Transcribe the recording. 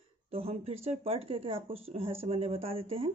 तो हम फिर से पढ़ के आपको है से मैंने बता देते हैं।